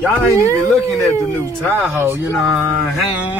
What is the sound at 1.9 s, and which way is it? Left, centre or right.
Speech, right.